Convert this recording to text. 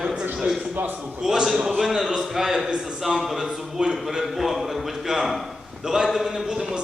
Ви прийшли сюди слухати. Кожен повинен розкаятися сам перед собою, перед Богом, перед батьками. Давайте ми не будемо.